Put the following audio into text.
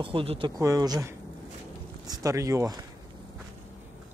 Походу, такое уже старье.